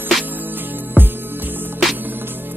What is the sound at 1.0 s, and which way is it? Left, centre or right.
Music, right.